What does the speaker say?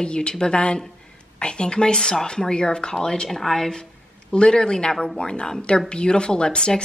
YouTube event, I think my sophomore year of college, and I've literally never worn them. They're beautiful lipsticks.